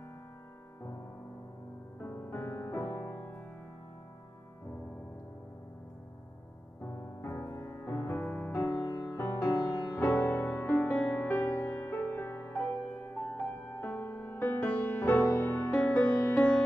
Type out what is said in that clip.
(no speech)